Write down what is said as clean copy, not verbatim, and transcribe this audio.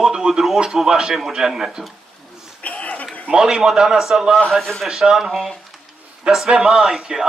Budu u društvu vašem u džennetu. Molimo danas Allaha dželle šanuhu da sve majke,